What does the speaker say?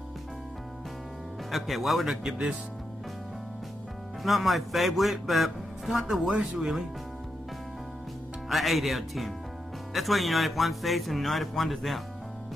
Okay, what would I give this? It's not my favorite, but it's not the worst, really. I 8 out of 10. That's what United One says, and United One is out.